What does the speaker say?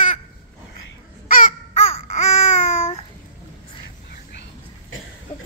Is that Margot?